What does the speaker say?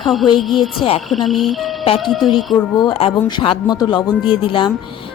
হয়ে গিয়েছে। এখন আমি প্যাটি তৈরি করব এবং স্বাদ মতো লবণ দিয়ে দিলাম।